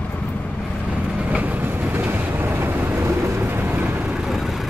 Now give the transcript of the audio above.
(no speech)